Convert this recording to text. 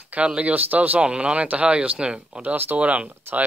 Kalle Gustafsson, men han är inte här just nu. Och där står den,